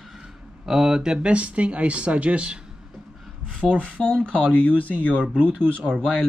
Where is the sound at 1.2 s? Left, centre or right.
Right.